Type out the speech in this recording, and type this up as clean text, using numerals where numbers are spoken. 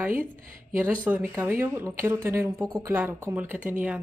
Raíz y el resto de mi cabello lo quiero tener un poco claro como el que tenía.